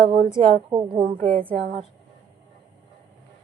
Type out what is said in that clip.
বলছি আর খুব ঘুম পেয়েছে আমার।